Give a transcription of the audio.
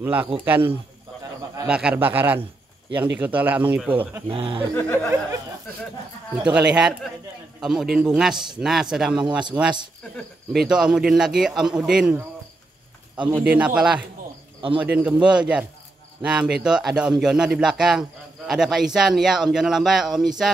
Melakukan bakar-bakaran yang diikuti oleh Amang Ipul. Nah, itu kelihat Om Udin Bungas, nah sedang menguas-nguas. Itu Om Udin lagi, Om Udin. Om Udin apalah? Om Udin Gembul jar. Nah, itu ada Om Jono di belakang. Ada Pak Isan ya, Om Jono Lambai, Om Isan.